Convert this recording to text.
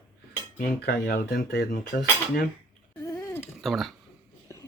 Miękka i al dente jednocześnie. Dobra.